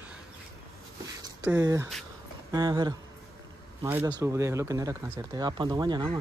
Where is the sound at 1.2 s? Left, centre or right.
Centre.